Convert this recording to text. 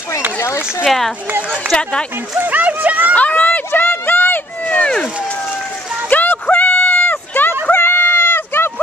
Wearing a yellow shirt? Yeah. Jack Guyton. Go, Jack! All right, Jack Guyton! Go, Chris! Go, Chris! Go,